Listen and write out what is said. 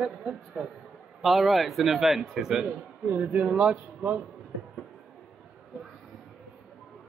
All right, it's an event, is it? Yeah, they're doing a live.